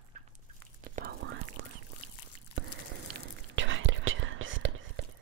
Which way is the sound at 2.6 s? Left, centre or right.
Right.